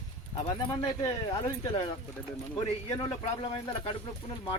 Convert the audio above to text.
ఆ 100 మంది అయితే ఆలోచించాలి కదా. పోనీ ఇయ్యనోళ్ళ ప్రాబ్లం అయింది, అలా కడుపు నొప్పి.